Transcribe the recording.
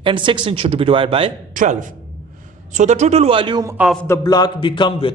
and 6 inch should be divided by 12. So the total volume of the block become with